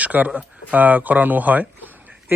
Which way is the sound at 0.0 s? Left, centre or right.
Right.